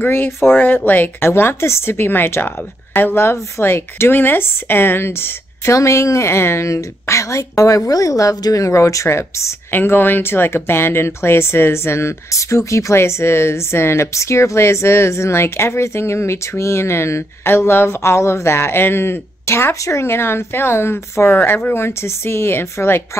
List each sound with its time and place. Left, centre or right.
0.0 s speech: left
5.7 s a woman's voice: left
9.7 s speech: left